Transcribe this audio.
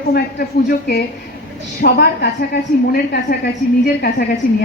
এরকম একটা পুজোকে সবার কাছাকাছি, মনের কাছাকাছি, নিজের কাছাকাছি নিয়ে।